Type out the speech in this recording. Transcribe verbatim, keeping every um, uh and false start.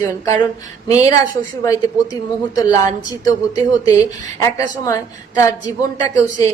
কারণ মেয়েরা শ্বশুরবাড়িতে প্রতি মুহূর্ত লাঞ্ছিত হতে হতে একটা সময় তার জীবনটাকেও সে।